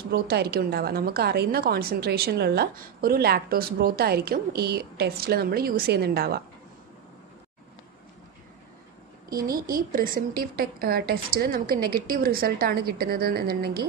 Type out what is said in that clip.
Broth ആയിരിക്കും ഉണ്ടാവുക. നമുക്ക് അറിയുന്ന കോൺസെൻട്രേഷനിലുള്ള ഒരു ലാക്ടോസ് ബ്രോത്ത് ആയിരിക്കും ഈ ടെസ്റ്റിൽ നമ്മൾ യൂസ് ചെയ്യുന്നുണ്ടാവുക. ഇനി ഈ പ്രിസംറ്റീവ് ടെസ്റ്റിൽ നമുക്ക് നെഗറ്റീവ് റിസൾട്ടാണ് കിട്ടുന്നത് എന്നുണ്ടെങ്കിൽ.